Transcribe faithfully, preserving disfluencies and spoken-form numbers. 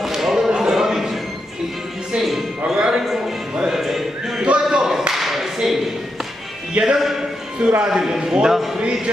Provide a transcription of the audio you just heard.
The same. To je to. Same. Jedan ste uradili. Da. Tri,